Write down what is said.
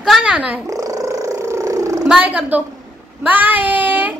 कहाँ जाना है? बाय कर दो, बाय।